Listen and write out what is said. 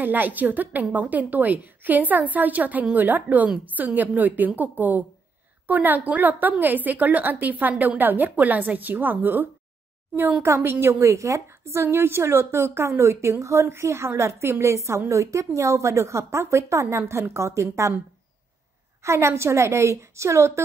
Lại chiêu thức đánh bóng tên tuổi, khiến dàn sao trở thành người lót đường sự nghiệp nổi tiếng của cô. Cô nàng cũng lọt top nghệ sĩ có lượng anti-fan đông đảo nhất của làng giải trí Hoa ngữ. Nhưng càng bị nhiều người ghét, dường như Triệu Lộ Từ càng nổi tiếng hơn khi hàng loạt phim lên sóng nối tiếp nhau và được hợp tác với toàn nam thần có tiếng tăm. 2 năm trở lại đây, Triệu Lộ Từ